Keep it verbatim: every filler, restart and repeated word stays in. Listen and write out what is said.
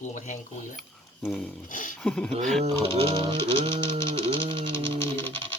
กูมาแทงกูอีกแล้ว อืม เออเออเออเออ